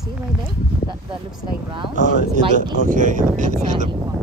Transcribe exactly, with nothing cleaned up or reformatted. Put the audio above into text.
See right there? That, that looks like round. Uh, in the, okay, in, in, in the.